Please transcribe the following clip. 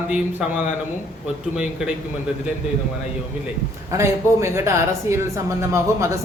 சாந்தியும் சமாதானமும் ஒற்றுமையும் கிடைக்கும் என்றதில் எந்த விதமான ஐயமும் இல்லை. ஆனால் எப்பவும் எங்கிட்ட அரசியல் சம்பந்தமாகவும் மத